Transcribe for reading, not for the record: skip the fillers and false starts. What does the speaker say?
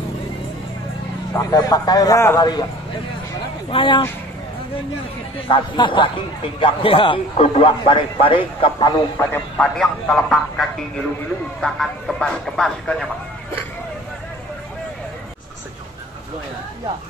Pakai-pakailah kamari. Banyak. Kaki sakik, pinggang sakik, kuduak barek-barek, kapalo paniang-paniang, talapak kaki ngilu-ngilu, tangan kebas-kebas, kan ya, Mak?